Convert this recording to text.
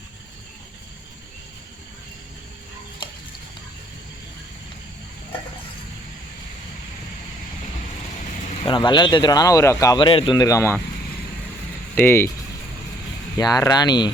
இப்போ நான் வெள்ளை எடுத்து எடுத்துருவேனா ஒரு கவரே எடுத்து வந்திருக்காமா. டேய் யார்ரா நீ?